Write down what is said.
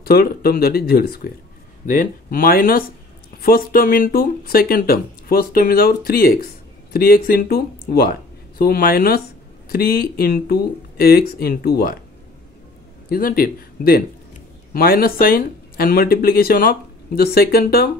Third term, that is z square. Then minus first term into second term. First term is our 3x, 3x into y. So minus 3 into x into y, isn't it? Then minus sign and multiplication of the second term.